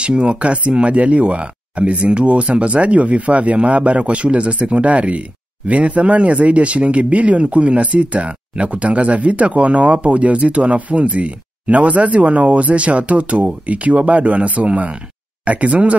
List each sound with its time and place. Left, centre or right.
0.0 s speech: right